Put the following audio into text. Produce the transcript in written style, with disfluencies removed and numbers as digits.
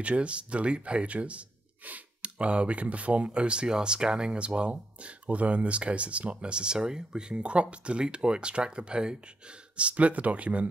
Pages, delete pages. We can perform OCR scanning as well, although in this case it's not necessary. We can crop, delete or extract the page, split the document.